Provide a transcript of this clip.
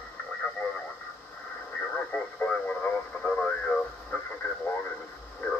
A couple other ones. I got real close to buying one of those, but then this one came along and it was, you know,